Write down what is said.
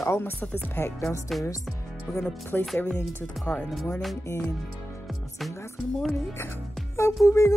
All my stuff is packed downstairs. We're gonna place everything into the car in the morning, and I'll see you guys in the morning. I'm moving.